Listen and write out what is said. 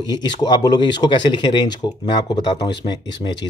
इसको आप बोलोगे इसको कैसे लिखें रेंज को, मैं आपको बताता हूँ। इसमें चीज़।